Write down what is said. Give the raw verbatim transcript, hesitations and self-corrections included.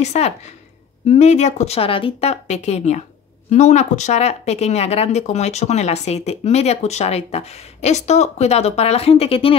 Media cucharadita pequeña, no una cuchara pequeña grande como he hecho con el aceite, media cucharadita. Esto, cuidado, para la gente que tiene